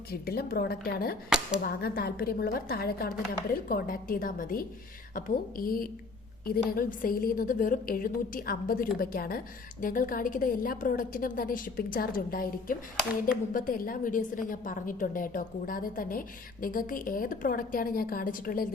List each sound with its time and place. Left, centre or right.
0.1 s a woman's voice: left